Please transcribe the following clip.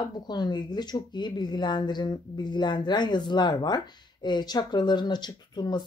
Bu konuyla ilgili çok iyi bilgilendiren yazılar var. Çakraların açık tutulması.